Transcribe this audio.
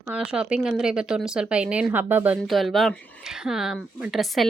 Shopping ಅಂದರೆ ಇವತ್ತೊಂದು ಸ್ವಲ್ಪ ಇನ್ನೇನು ಹಬ್ಬ ಬಂತು ಅಲ್ವಾ, ಡ್ರೆಸ್ ಎಲ್ಲ.